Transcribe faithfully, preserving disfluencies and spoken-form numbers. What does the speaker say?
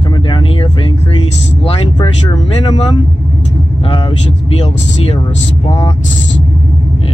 Coming down here, if I increase line pressure minimum, uh, we should be able to see a response.